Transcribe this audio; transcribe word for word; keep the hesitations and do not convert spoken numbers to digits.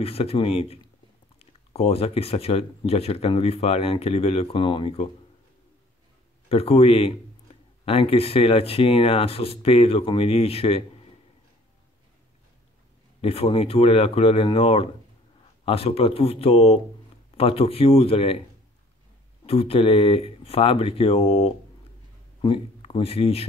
Gli Stati Uniti, cosa che sta già cercando di fare anche a livello economico. Per cui, anche se la Cina ha sospeso, come dice, le forniture della Corea del Nord, ha soprattutto fatto chiudere tutte le fabbriche o, come si dice,